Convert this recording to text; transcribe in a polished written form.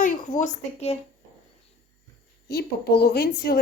Хвостики і по половинці.